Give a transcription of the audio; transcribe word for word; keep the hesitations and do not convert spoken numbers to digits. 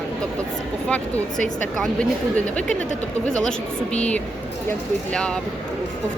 Тобто, це, по факту цей стакан ви нікуди не викинете, тобто ви залишите собі якби для.